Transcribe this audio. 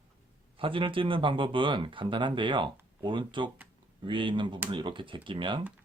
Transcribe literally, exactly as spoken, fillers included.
사진을 찍는 방법은 간단한데요. 오른쪽 위에 있는 부분을 이렇게 제끼면